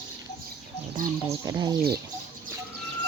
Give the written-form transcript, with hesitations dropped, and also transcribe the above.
เข้าด้านใดก็ได้